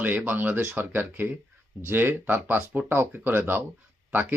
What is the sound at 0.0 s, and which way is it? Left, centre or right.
A man's voice, right.